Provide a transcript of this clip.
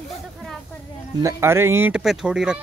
तो खराब कर रहे हैं। अरे ईंट पे थोड़ी रख।